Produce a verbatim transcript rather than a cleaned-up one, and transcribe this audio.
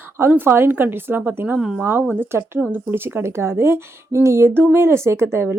அதுவும் ஃபாரின் கண்ட்ரிஸ்லாம் பார்த்திங்கன்னா மாவு வந்து சட்டுன்னு வந்து புளிச்சு கிடைக்காது. நீங்கள் எதுவுமே இதில் சேர்க்க தேவையில்லை.